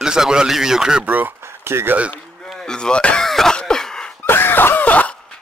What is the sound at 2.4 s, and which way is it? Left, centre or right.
Speech, centre.